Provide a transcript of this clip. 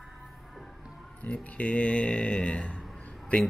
โอเค Tem.